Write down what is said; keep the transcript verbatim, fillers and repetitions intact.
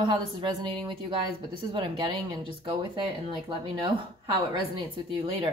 How this is resonating with you guys, but this is what I'm getting, and just go with it and like let me know how it resonates with you later.